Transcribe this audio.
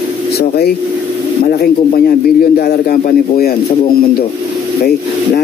So, okay, malaking kumpanya, billion dollar company po yan sa buong mundo. Okay?